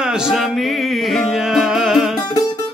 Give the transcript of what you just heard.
ζαμίλια.